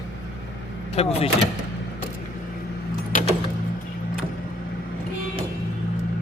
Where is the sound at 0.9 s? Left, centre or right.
Left.